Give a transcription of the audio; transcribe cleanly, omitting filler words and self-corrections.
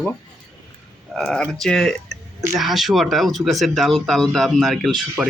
আর যে যে হাসুয়াটা, উঁচু গাছের ডাল, তাল, ডাব, নারকেল, সুপারি।